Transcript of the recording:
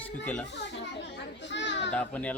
Rescue केला. आता आपण याला.